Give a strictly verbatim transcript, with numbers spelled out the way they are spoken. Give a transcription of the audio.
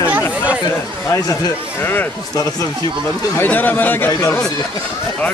Haydar. Evet. Usta arasında bir şey kullanıyor musun? Haydar'a merak etme. Haydar.